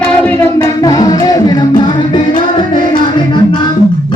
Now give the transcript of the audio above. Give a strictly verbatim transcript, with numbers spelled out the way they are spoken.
தினம் தன்னானே தினம் தானே நானே நானே நன்னா.